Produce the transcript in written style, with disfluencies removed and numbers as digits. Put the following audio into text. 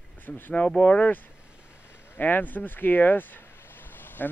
Some snowboarders and some skiers. And